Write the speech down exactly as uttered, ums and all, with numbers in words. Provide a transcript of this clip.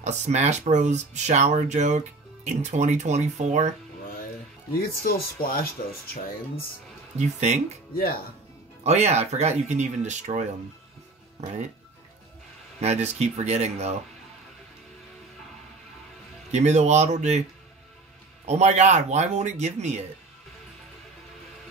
A Smash Bros. Shower joke in twenty twenty-four? Right. You can still splash those trains. You think? Yeah. Oh yeah, I forgot you can even destroy them. Right? And I just keep forgetting, though. Give me the Waddle Dee. Oh my god, why won't it give me it?